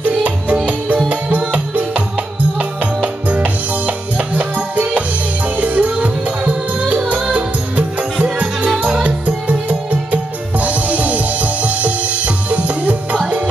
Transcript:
Sijine mung riko. Ati.